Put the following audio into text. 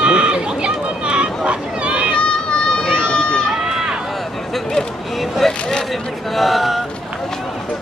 여기 한 번만 봐줄래요?